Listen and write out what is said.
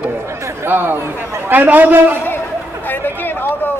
And again, although.